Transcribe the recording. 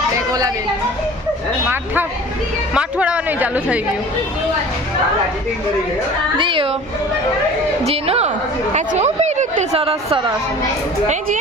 એક ઓલા બેન માથું વળવાનું ચાલુ થઈ ગયું. દિયો જીનો, આ શું પહેર્યું તે? સરસ સરસ. હે જી.